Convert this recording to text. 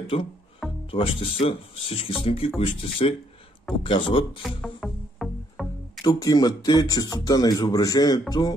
Ето, това ще са всички снимки, които ще се показват. Тук имате честота на изображението.